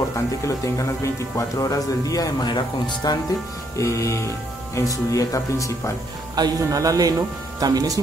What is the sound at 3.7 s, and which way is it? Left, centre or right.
Speech, left.